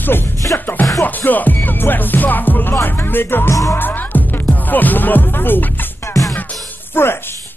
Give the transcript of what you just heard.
So shut the fuck up. West Side for life, nigga. Fuck the mother fools. Fresh.